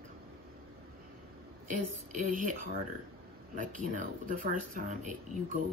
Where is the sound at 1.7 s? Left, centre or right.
Right.